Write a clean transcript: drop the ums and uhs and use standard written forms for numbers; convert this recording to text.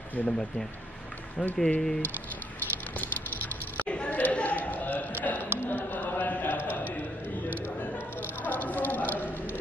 Ini tempatnya. Oke.